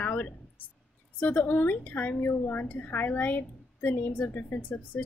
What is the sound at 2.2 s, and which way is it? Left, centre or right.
A woman's voice, left.